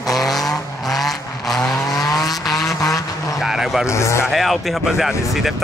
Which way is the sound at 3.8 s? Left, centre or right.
Left.